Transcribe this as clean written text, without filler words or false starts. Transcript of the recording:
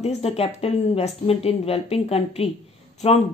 This, the capital investment in developing country from.